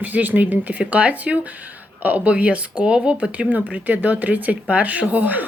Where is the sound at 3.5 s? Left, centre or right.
Right.